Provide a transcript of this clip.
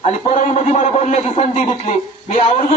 आणि परळीमध्ये मला बोलण्याची संधी भेटली. मी आवर्जून.